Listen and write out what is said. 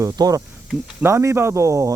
남이 봐도.